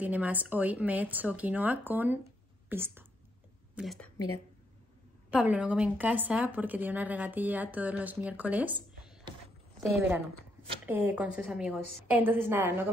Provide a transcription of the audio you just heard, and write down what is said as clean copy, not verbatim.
Tiene más hoy. Me he hecho quinoa con pisto. Ya está, mirad. Pablo no come en casa porque tiene una regatilla todos los miércoles de verano con sus amigos. Entonces nada, no